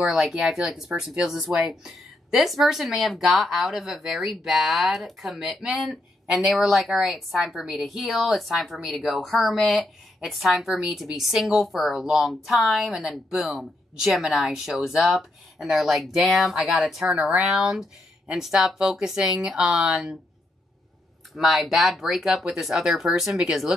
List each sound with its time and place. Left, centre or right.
0.0 s speech: centre
17.1 s speech: centre
17.4 s speech: centre
21.3 s speech: centre